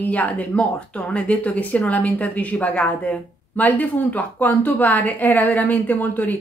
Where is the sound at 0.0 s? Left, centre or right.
Left.